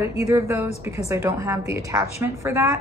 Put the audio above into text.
Either of those because I don't have the attachment for that.